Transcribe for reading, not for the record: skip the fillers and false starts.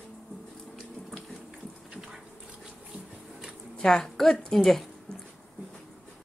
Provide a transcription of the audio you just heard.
자, 끝 이제.